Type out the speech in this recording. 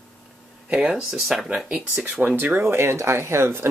Hey guys, this is Cyberknight 8610, and I have